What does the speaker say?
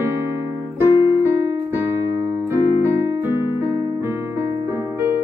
(no speech)